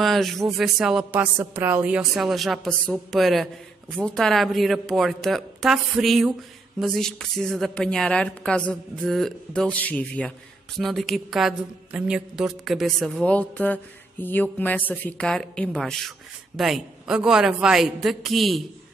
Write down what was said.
Mas vou ver se ela passa para ali ou se ela já passou para voltar a abrir a porta. Está frio, mas isto precisa de apanhar ar por causa da lexívia. Senão daqui a bocado a minha dor de cabeça volta e eu começo a ficar em baixo. Bem, agora vai daqui.